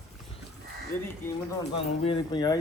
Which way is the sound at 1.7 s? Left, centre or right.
Centre.